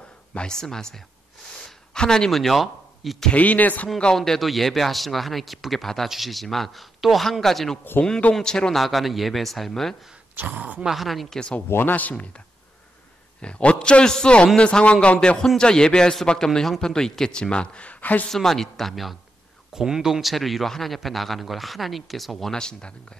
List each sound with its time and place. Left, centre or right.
0.5 s a man's voice: centre
1.6 s a sound: centre
2.3 s speech: centre
3.3 s speech: left
4.0 s a man's voice: centre
8.7 s a man's voice: centre
10.3 s speech: right
10.8 s a man's voice: centre
11.3 s a man's voice: left
11.7 s speech: left
13.4 s a man's voice: left
18.3 s a man's voice: centre
19.7 s a man's voice: centre
22.5 s a man's voice: centre